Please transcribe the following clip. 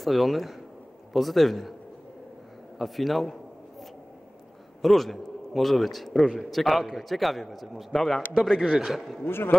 Nastawiony pozytywnie. A finał? Różnie. Może być. Różnie. Ciekawie, okay. Ciekawie będzie może. Dobra, dobrej gry życzę.